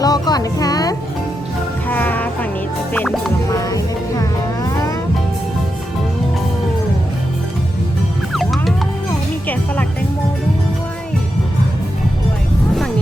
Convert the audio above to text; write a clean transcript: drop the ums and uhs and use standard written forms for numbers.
รอก่อนนะคะ ค่ะ ฝั่งนี้จะเป็นผลไม้นะคะ โอ้ ว้าว มีแกะสลักแตงโมด้วย ฝั่งนี้